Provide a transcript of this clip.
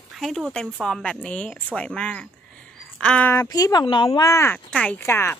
ให้ดูเต็มฟอร์มแบบนี้สวยมาก พี่บอกน้องว่าไก่กาบ